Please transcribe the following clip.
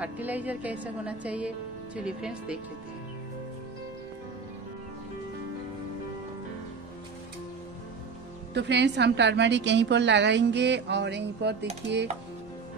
Fertiliser कैसा होना चाहिए, चलिए फ्रेंड्स देख लेते हैं। तो फ्रेंड्स हम टर्मरिक यहीं पर लगाएंगे और यहीं पर देखिए।